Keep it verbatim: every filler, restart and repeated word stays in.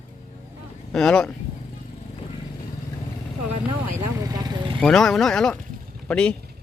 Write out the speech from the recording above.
เออเอารถ พอกันน้อยแล้วหัวจักเลย หัวน้อยหัวน้อยเอารถพอดี